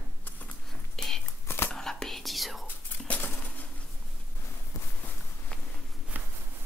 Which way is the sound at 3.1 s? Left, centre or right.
Left.